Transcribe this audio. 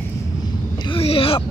Yeah.